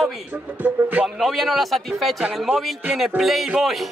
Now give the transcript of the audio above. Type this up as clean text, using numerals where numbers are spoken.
Móvil. Cuando novia no la satisfecha, en el móvil tiene Playboy.